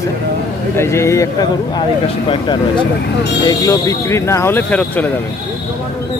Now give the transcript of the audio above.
এই যে এই একটা গরু আর এই পাশে কয়েকটা রয়েছে, এগুলো বিক্রি না হলে ফেরত চলে যাবে।